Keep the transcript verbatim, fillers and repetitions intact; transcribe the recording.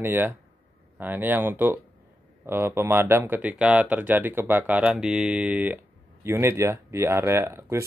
Ini ya. Nah, ini yang untuk e, pemadam ketika terjadi kebakaran di unit ya, di area khusus.